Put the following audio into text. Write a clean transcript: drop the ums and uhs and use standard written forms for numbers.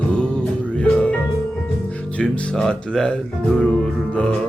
Dur ya, tüm saatler durur da.